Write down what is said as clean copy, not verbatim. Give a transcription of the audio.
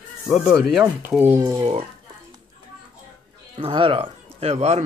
Det var början på den här överarmen.